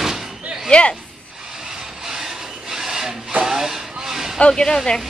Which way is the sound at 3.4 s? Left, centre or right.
Centre.